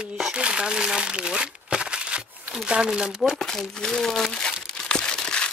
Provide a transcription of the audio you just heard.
Еще в данный набор входило.